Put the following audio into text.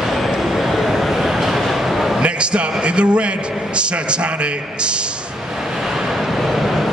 Next up in the red, Satanics.